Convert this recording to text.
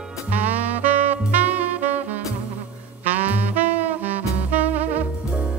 (no speech)